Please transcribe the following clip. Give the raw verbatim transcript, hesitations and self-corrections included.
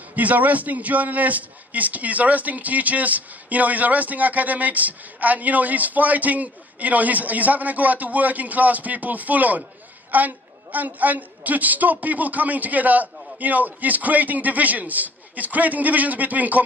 He's arresting journalists, he's, he's arresting teachers, you know, he's arresting academics, and, you know, he's fighting, you know, he's, he's having a go at the working class people full on. And, and, and to stop people coming together, you know, he's creating divisions. He's creating divisions between